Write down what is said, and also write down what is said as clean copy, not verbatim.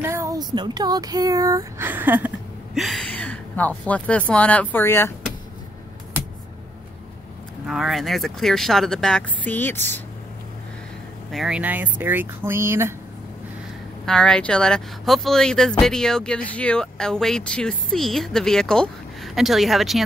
Smells, no dog hair. And I'll flip this one up for you. All right, and there's a clear shot of the back seat. Very nice, very clean. All right, Joletta, hopefully this video gives you a way to see the vehicle until you have a chance.